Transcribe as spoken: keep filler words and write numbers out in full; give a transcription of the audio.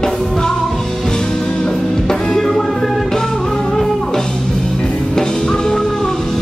Even when I'm dead and gone, I won't ever.